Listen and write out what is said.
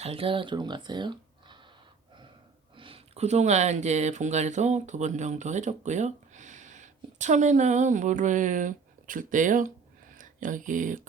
잘 자라주는 것 같아요. 그동안 이제 분갈이도 2번 정도 해줬고요. 처음에는 물을 줄 때요. 여기.